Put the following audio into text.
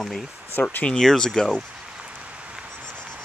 Me 13 years ago.